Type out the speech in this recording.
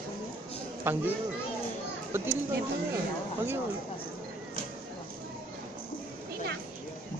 Panggil. Berdiri panggil. Panggil.